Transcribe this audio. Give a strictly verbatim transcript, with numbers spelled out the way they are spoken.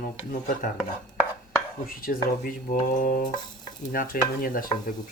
No, no petarda. Musicie zrobić, bo inaczej no nie da się tego.